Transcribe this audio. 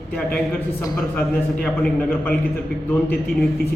त्या टँकरशी संपर्क साधण्यासाठी आपण एक नगरपालिकेतर्फे 2 ते 3 व्यक्तीची.